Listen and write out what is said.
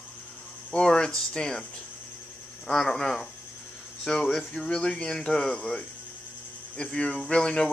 Or it's stamped. I don't know. So if you're really into, like, if you really know